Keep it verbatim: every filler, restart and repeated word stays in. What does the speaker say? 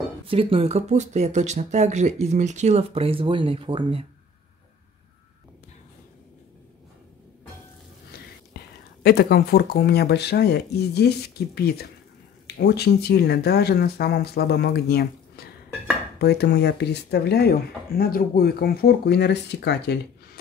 Цветную капусту я точно так же измельчила в произвольной форме. Эта конфорка у меня большая, и здесь кипит очень сильно, даже на самом слабом огне. Поэтому я переставляю на другую конфорку и на растекатель.